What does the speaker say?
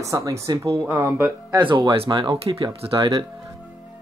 Something simple, but as always, mate, I'll keep you up to date.